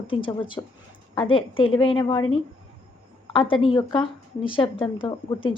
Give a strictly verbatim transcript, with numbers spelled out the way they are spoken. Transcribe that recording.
గుర్తించవచ్చు. అదే తెలివైన వాడిని అతని యొక్క నిశ్శబ్దంతో గుర్తించ.